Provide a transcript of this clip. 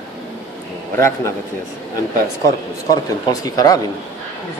O, rak nawet jest. MP, Skorpion, Skorpion, polski karabin.